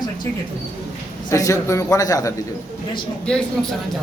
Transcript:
Check घेतले. ते check तुम्ही कोणाच्या हातात दिले? देशमुख. देशमुख सरांच्या.